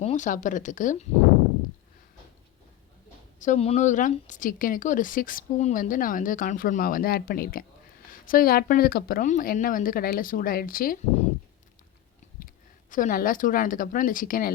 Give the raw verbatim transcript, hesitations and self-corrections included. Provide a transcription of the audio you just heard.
சாப்பிட்றதுக்கு. ஸோ முந்நூறு கிராம் சிக்கனுக்கு ஒரு சிக்ஸ் ஸ்பூன் வந்து நான் வந்து கார்ன்ஃப்ளோர் மாவு வந்து ஆட் பண்ணியிருக்கேன். ஸோ இதை ஆட் பண்ணதுக்கப்புறம் எண்ணெய் வந்து கடாயில் சூடாயிடுச்சு. ஸோ நல்லா சூடானதுக்கப்புறம் இந்த சிக்கன்.